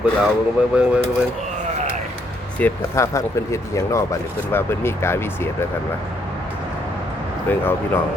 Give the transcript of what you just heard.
เบิ่งเอาเบิ่งเบิ่งเบิ่งเบิ่งเบิ่ง เชฟกระทะพังเพิ่นเฮ็ดอีหยังน้อบัดนี้เพิ่นว่าเพิ่นมีกาวิเศษว่าซั่นว่า เบิ่งเอาพี่น้อง